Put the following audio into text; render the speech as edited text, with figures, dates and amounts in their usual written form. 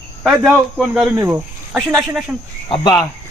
এই দাও, কোন গাড়ি নিব? আসেন আসেন আসেন। আব্বা।